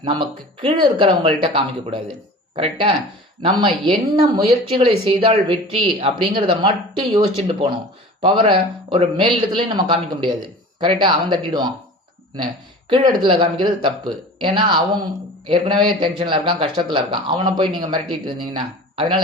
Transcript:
நமக்கு கீழே இருக்கிறவங்கள்ட்ட காமிக்கக்கூடாது. கரெக்டாக? நம்ம என்ன முயற்சிகளை செய்தால் வெற்றி அப்படிங்கிறத மட்டும் யோசிச்சுட்டு போகணும். பவரை ஒரு மேலிடத்துலையும் நம்ம காமிக்க முடியாது. கரெக்டாக? அவன் தட்டிடுவான். என்ன கீழே இடத்துல காமிக்கிறது தப்பு. ஏன்னா அவன் ஏற்கனவே டென்ஷனில் இருக்கான், கஷ்டத்தில் இருக்கான். அவனை போய் நீங்கள் மிரட்டிட்டு இருந்தீங்கன்னா அதனால்.